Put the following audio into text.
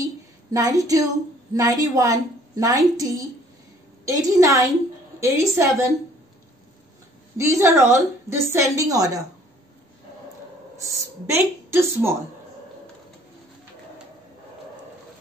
92, 91, 90, 89, 87. These are all descending order, big to small.